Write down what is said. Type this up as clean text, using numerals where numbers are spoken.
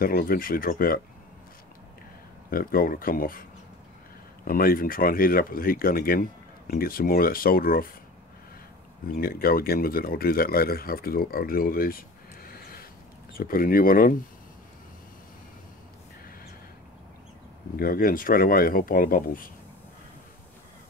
That'll eventually drop out. That gold will come off. I may even try and heat it up with a heat gun again and get some more of that solder off and go again with it. I'll do that later after I'll do all these. So put a new one on and go again straight away, a whole pile of bubbles.